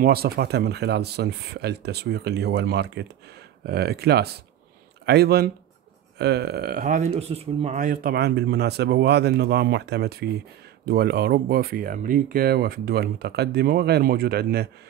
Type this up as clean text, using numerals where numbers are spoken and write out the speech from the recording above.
مواصفاتها من خلال صنف التسويق اللي هو ال market class. أيضا هذه الأسس والمعايير طبعا بالمناسبة، وهذا النظام معتمد في دول أوروبا، في أمريكا، وفي الدول المتقدمة، وغير موجود عندنا.